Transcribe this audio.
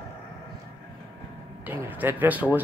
Dang it, if that Vestal wasn't